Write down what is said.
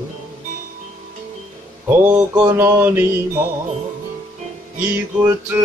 心にもいくつ。